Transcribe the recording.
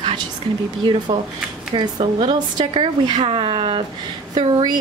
God, she's gonna be beautiful. Here's the little sticker. We have 3